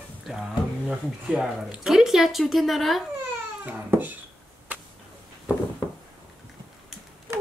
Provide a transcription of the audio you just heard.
За, миний охин битгий яагаарай. Гэрэл яаж юу те нараа? За, маш.